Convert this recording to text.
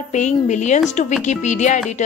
Paying millions to Wikipedia editors.